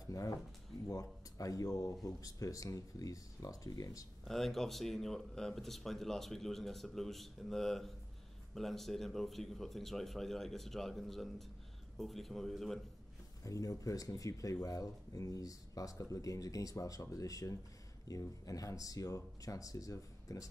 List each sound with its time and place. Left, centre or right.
0.1 s speech: left
4.2 s speech: centre
13.4 s speech: left